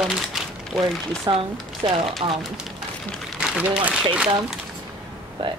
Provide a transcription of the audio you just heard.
Or Jisung, so I really want to trade them, but.